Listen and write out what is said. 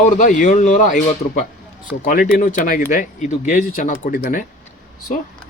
1750 ರೂಪಾಯಿ. ಸೊ ಕ್ವಾಲಿಟಿನೂ ಚೆನ್ನಾಗಿದೆ. ಇದು ಗೇಜ್ ಚೆನ್ನಾಗಿ ಕೊಟ್ಟಿದ್ದಾನೆ. ಸೊ.